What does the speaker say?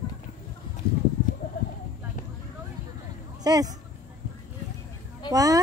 Ses. One.